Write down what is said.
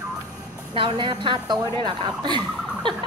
เราหน้าพาดโต๊ะด้วยเหรอครับ